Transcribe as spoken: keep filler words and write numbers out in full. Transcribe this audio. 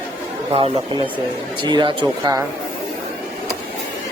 ભાવ લખેલો છે. જીરા ચોખા.